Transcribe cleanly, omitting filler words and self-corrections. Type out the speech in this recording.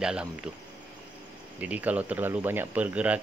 Dalam tu. Jadi kalau terlalu banyak pergerakan.